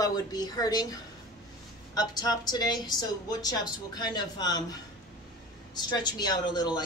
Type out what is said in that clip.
I would be hurting up top today, so Woodchops will kind of stretch me out a little, I